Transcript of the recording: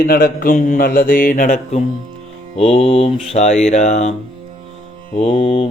நடக்கும், நல்லதே நடக்கும். ஓம் சாயிராம். ஓம்.